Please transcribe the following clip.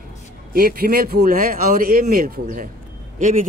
ये फीमेल फूल है और ये मेल फूल है। ये भी।